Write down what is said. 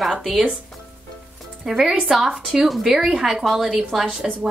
About these. They're very soft too, very high quality plush as well.